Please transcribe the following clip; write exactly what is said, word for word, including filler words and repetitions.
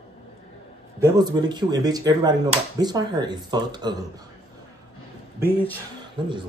That was really cute. And bitch, everybody know about, bitch, my hair is fucked up. Bitch, let me just.